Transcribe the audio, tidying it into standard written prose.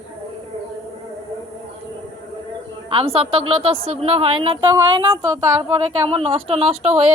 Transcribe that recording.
আমসত্ত্বগুলো তো শুকনো হয় না তো হয় না, তো তারপরে কেমন নষ্ট নষ্ট হয়ে।